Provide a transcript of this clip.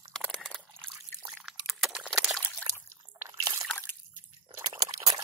(no speech)